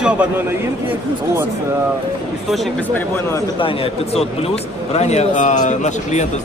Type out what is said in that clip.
Об одной новинке. Вот, источник бесперебойного питания 500+. Ранее наши клиенты